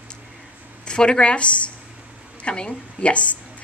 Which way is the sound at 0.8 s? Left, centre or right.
Left.